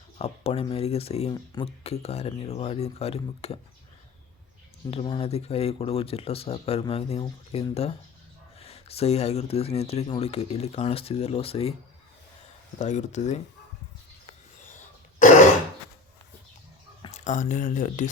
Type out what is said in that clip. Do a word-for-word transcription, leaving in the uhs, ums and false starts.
ಅಪ್ಪಣೆ ಮೇರೆಗೆ ಸಹಿ ಮುಖ್ಯ ಕಾರ್ಯನಿರ್ವಹಣಾಧಿಕಾರಿ, ಮುಖ್ಯ ನಿರ್ವಹಣಾಧಿಕಾರಿ, ಕೊಡಗು ಜಿಲ್ಲಾ ಸಹಕಾರಿ ಬ್ಯಾಂಕ್ ಕಡೆಯಿಂದ ಸಹಿ ಆಗಿರುತ್ತದೆ ಸ್ನೇಹಿತರೆ. ನೋಡಿ, ಇಲ್ಲಿ ಕಾಣಿಸ್ತಿದೆಯಲ್ವ ಸಹಿ, ಅದಾಗಿರುತ್ತದೆ. ಆನ್ಲೈನಲ್ಲಿ ಅರ್ಜಿ.